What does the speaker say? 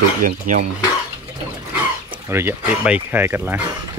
ទូកយើងខ្ញុំរយៈពេល3ខែកន្លះ។